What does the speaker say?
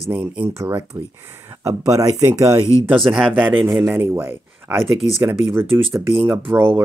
Name incorrectly. But I think he doesn't have that in him anyway. I think he's going to be reduced to being a brawler.